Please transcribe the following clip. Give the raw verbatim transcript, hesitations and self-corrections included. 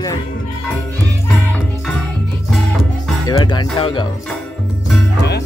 এবার গানটাও গাও। হ্যাঁ।